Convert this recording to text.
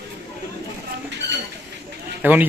এখন।